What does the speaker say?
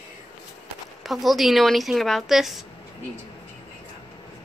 Puffle, do you know anything about this? What do you do after you wake up?